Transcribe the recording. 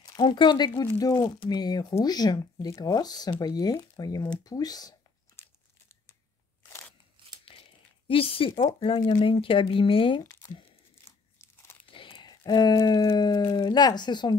Encore des gouttes d'eau, mais rouges, des grosses, vous voyez mon pouce. Ici, oh, là, il y en a une qui est abîmée. Là, ce sont